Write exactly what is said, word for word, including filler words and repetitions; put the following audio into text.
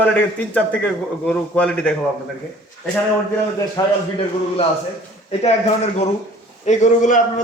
Quality তিন চার থেকে গরু কোয়ালিটি দেখাবো আপনাদেরকে। এখানে অরিজিনাল যে সায়াল ব্রিডের গরুগুলো আছে, এটা এক ধরনের গরু। এই গরুগুলো আপনারা।